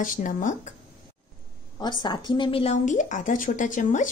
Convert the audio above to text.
नमक और साथ ही मैं मिलाऊंगी आधा छोटा चम्मच।